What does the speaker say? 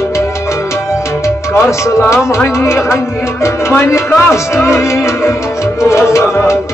کر سلام ہنی ہنی، منہِ کاستی چھُ بوزان۔